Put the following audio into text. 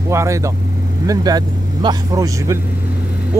وعريضه. من بعد ما حفروا الجبل.